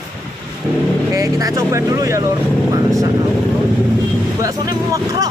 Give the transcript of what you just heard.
Oke, kita coba dulu ya, Lur. Masa Allah. Baksonya mekrok.